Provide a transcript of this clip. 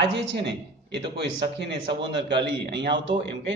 જે છે ને એ તો કોઈ સખીને સંબોધન કે અલી અહીંયા આવતો એમ કહે.